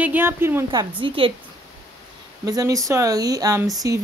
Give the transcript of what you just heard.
Gen anpil moun k ap di ke, mezanmi sorry, si.